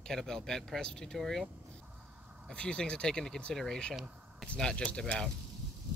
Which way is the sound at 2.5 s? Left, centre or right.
Centre.